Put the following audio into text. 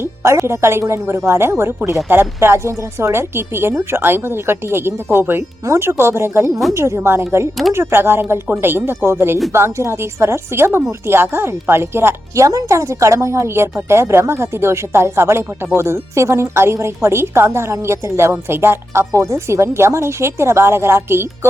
கலையுடன் உருவான ஒரு புனித தலம். ராஜேந்திர சோழர் கிபி 850 கட்டிய இந்த கோவில் 3 கோபுரங்கள், 3 விமானங்கள், 3 பிரகாரங்கள் கொண்ட இந்த கோவிலில் வாஞ்சிநாதேஸ்வரர் சுயம்பமூர்த்தியாக அருள் பாலிக்கிறார். யமன் தனது கடமையால் ஏற்பட்ட பிரம்மஹத்தி தோஷத்தால் கவலைப்பட்ட போது சிவனின் அறிவுரைப்படி காந்தாரண்யத்தில் தவம் செய்தார். அப்போது சிவன் யமனை கஷேத்திர பாலகராக்கி